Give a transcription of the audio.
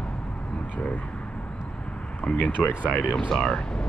Okay. I'm getting too excited, I'm sorry.